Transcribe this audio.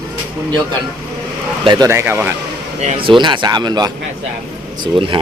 คุณเดียวกัน ได้ตัวใดครับว่าหัน 053มันบ่ 53 0